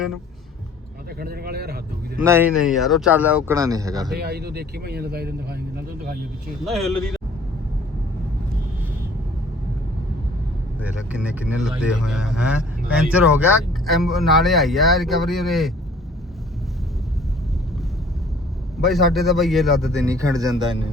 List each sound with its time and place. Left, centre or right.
1.2 s speech: right
2.2 s speech: centre
4.2 s speech: right
6.7 s speech: centre
10.8 s speech: centre
18.8 s speech: centre